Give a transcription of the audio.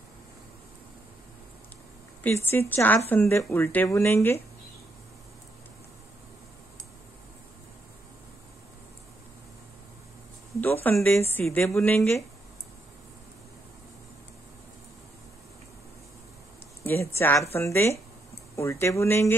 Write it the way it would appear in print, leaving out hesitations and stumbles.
फिर से 4 फंदे उल्टे बुनेंगे, 2 फंदे सीधे बुनेंगे। यह 4 फंदे उल्टे बुनेंगे।